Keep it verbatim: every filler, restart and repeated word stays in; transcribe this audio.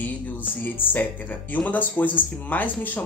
E et cetera. E uma das coisas que mais me chamou